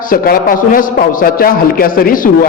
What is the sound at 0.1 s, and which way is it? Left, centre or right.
A man's voice, left.